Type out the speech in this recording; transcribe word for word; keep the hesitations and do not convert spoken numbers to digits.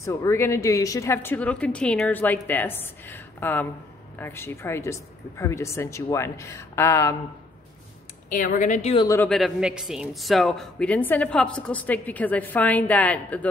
So what we're gonna do, you should have two little containers like this. Um, actually, probably just, we probably just sent you one. Um, and we're gonna do a little bit of mixing. So we didn't send a popsicle stick because I find that the